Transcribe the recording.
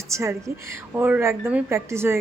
হচ্ছে আর কি। ওর একদমই প্র্যাকটিস হয়ে।